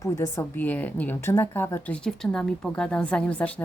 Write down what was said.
Pójdę sobie, nie wiem, czy na kawę, czy z dziewczynami pogadam, zanim zacznę.